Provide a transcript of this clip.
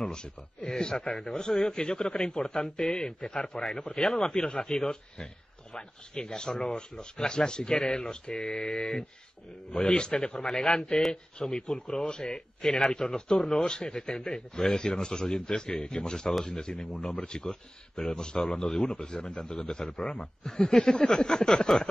No lo sepa. Exactamente. Por eso digo que yo creo que era importante empezar por ahí, ¿no? Porque ya los vampiros nacidos, pues bueno, pues en fin, ya son los clásicos, si quieres, los que visten de forma elegante, son muy pulcros, tienen hábitos nocturnos, efectivamente. Voy a decir a nuestros oyentes que hemos estado sin decir ningún nombre, chicos, pero hemos estado hablando de uno precisamente antes de empezar el programa.